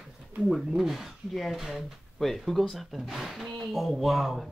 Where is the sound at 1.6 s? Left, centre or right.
Centre.